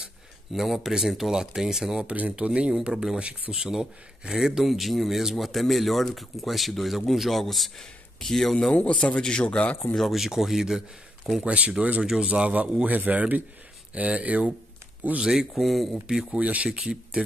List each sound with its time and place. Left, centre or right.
0.5 s speech: centre
2.0 s a man's voice: right; by 8.5 s centre
8.7 s a man's voice: left
9.9 s speech: centre
11.4 s a man's voice: right
12.0 s speech: centre
12.3 s a man's voice: right
15.1 s speech: centre
16.1 s speech: centre
16.3 s a man's voice: right
16.8 s speech: centre